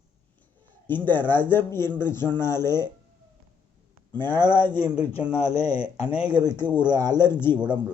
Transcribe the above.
இந்த ரஜப் என்று சொன்னாலே, மேராஜ் என்று சொன்னாலே அநேகருக்கு ஒரு அலர்ஜி உடம்புல.